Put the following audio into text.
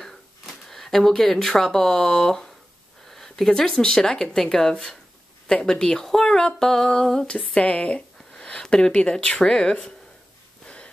And we'll get in trouble. Because there's some shit I could think of that would be horrible to say, but it would be the truth.